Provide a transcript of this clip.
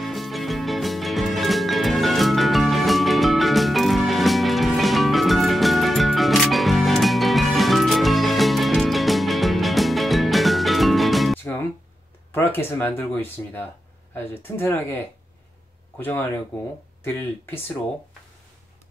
지금 bracket을 만들고 있습니다. 아주 튼튼하게 고정하려고 드릴 piece로.